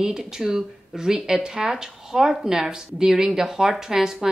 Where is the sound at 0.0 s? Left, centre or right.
Centre.